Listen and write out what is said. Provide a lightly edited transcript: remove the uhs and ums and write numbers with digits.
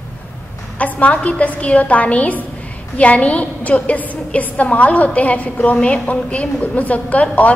अस्मा की तज़कीर और तानीस यानी जो इस्म इस्तेमाल होते हैं फ़िक्रों में उनके मुज़क्कर और।